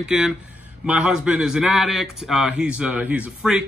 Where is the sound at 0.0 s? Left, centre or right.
Centre.